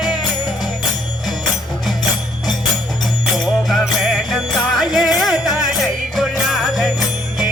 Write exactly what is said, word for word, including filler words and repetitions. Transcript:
போக வேணும் தாயே, தடை கொள்ளாத நீயே.